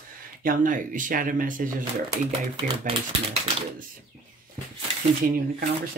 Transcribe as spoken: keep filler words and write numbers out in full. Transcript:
Y'all know shadow messages are ego fear-based messages. Continuing the conversation.